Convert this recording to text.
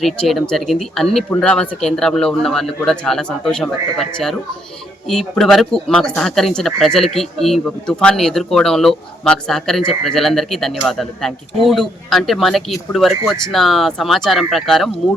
Treat చేయడం జరిగింది. అన్ని పునరావాస కేంద్రంలో ఉన్న వాళ్ళు కూడా చాలా సంతోషం వ్యక్తపరిచారు. ఇప్పటి వరకు మాకు సహకరించిన ప్రజలకి, ఈ తుఫాన్ని ఎదుర్కోవడంలో మాకు సహకరించిన ప్రజలందరికీ ధన్యవాదాలు. Thank you. 3 అంటే మనకి ఇప్పుడు వరకు వచ్చిన సమాచారం ప్రకారం 3.